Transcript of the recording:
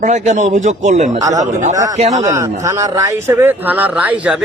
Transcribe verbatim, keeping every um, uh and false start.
আপনারা কেন অভিযোগ করলেন না সেটা বলেন। আপনারা কেন গেলেন না? থানার রায় হিসেবে থানার রায় হিসাবে।